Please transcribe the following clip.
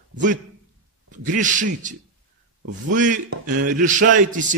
Вы грешите, вы лишаете